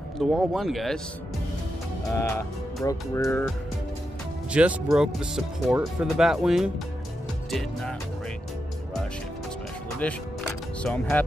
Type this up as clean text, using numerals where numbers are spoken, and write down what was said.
The wall won, guys. Broke the rear, just broke the support for the Batwing. Did not break the Rod Shifting Special Edition. So I'm happy.